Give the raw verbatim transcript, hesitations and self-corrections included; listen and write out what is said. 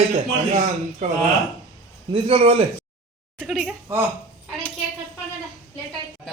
ನಿಂತ್ಕೊಳ್ಳೋದು, ನಿಂತ್ಕೊಳ್ರಿ ಅಲ್ಲಿ. ಕಡೆಗೆ. ಹಾಂ. ಅಣ್ಣ, ಕೇಕ್ ಕಟ್ ಮಾಡೋಣ, ಲೇಟ್ ಆಯ್ತು.